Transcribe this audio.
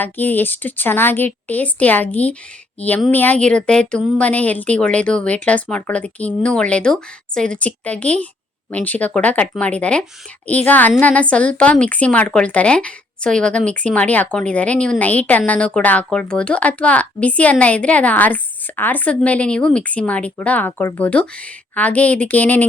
ಹಾಕಿ ಎಷ್ಟು ಚೆನ್ನಾಗಿ ಟೇಸ್ಟಿಯಾಗಿ ಯಮ್ಮಿಯಾಗಿರುತ್ತೆ. ತುಂಬಾ ಹೆಲ್ತಿಗೆ ಒಳ್ಳೆಯದು, ವೆಯ್ಟ್ ಲಾಸ್ ಮಾಡ್ಕೊಳ್ಳೋದಕ್ಕೆ ಇನ್ನೂ ಒಳ್ಳೆಯದು. ಸೊ ಇದು ಚಿಕ್ಕದಾಗಿ ಮೆಣ್ಸಿನ್ಕಾಯಿ ಕೂಡ ಕಟ್ ಮಾಡಿದ್ದಾರೆ. ಈಗ ಅನ್ನನ ಸ್ವಲ್ಪ ಮಿಕ್ಸಿ ಮಾಡ್ಕೊಳ್ತಾರೆ. ಸೊ ಇವಾಗ ಮಿಕ್ಸಿ ಮಾಡಿ ಹಾಕ್ಕೊಂಡಿದ್ದಾರೆ. ನೀವು ನೈಟ್ ಅನ್ನನೂ ಕೂಡ ಹಾಕ್ಕೊಳ್ಬೋದು, ಅಥವಾ ಬಿಸಿ ಅನ್ನ ಇದ್ದರೆ ಅದು ಆರ್ಸಿದ ಮೇಲೆ ನೀವು ಮಿಕ್ಸಿ ಮಾಡಿ ಕೂಡ ಹಾಕ್ಕೊಳ್ಬೋದು. ಹಾಗೆ ಇದಕ್ಕೆ ಏನೇನು.